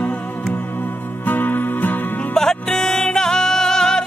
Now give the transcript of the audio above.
बटना।